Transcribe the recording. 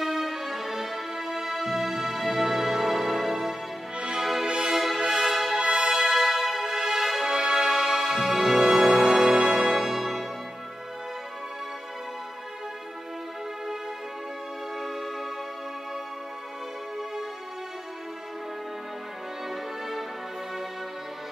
(no speech)